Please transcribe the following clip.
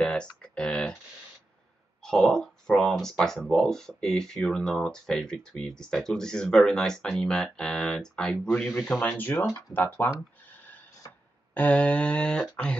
Desk Holo from Spice and Wolf, if you're not favorite with this title. This is a very nice anime and I really recommend you that one. I have